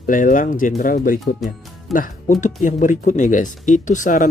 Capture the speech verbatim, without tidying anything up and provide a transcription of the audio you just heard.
Lelang jenderal berikutnya. Nah, untuk yang berikutnya guys, itu saran.